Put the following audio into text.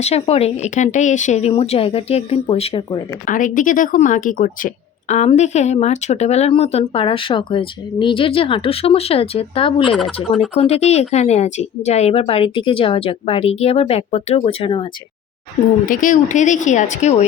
আসার পরে এখানটায় এসে রিমুর জায়গাটি একদিন পরিষ্কার করে দেবে। আরেকদিকে দেখো মা কি করছে। আম দেখে মার ছোটবেলার মতন পাড়ার শখ হয়েছে। নিজের যে হাঁটুর সমস্যা আছে তা ভুলে গেছে। অনেকক্ষণ থেকেই এখানে আছি, যাই এবার বাড়ির দিকে যাওয়া যাক। বাড়ি গিয়ে আবার ব্যাগপত্রও গোছানো আছে। ঘুম থেকে উঠে দেখি আজকে।